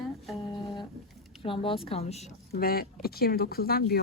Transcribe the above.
Frambuaz kalmış ve 2.29'dan bir.